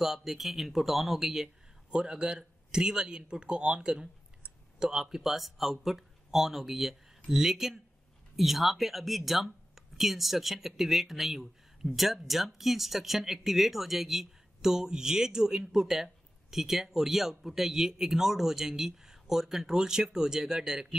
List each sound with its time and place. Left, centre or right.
0.0 s speech: centre